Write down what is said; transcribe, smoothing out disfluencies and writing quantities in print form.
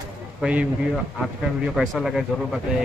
तो ये वीडियो, आज का वीडियो कैसा लगा ज़रूर बताइए।